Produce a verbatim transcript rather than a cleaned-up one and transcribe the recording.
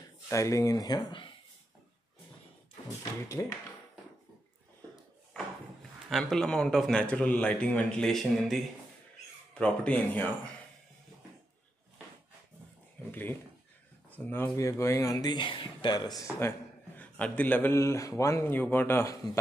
Tiling in here completely. Ample amount of natural lighting ventilation in the property in here. Complete. So now we are going on the terrace. At the level one you got a